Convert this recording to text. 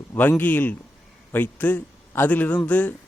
வங்கியில் வைத்து அதிலிருந்து